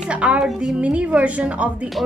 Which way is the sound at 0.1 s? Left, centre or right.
Right.